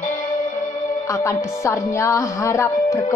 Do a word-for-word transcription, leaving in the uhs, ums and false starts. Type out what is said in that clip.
Akan besarnya harap.